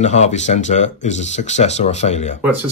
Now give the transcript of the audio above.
The Harvey Centre is a success or a failure? Well, it's a